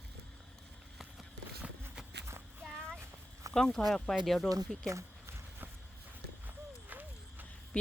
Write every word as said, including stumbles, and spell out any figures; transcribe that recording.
กล้องถอยออกไปเดี๋ยวโดนพี่แกม